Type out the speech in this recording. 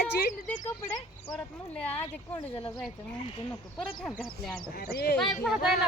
ते कपडे परत म्हणले आज कोंडीला जायचं, म्हणते नको, परत हात घातले आज. अरे पाय भाजायला.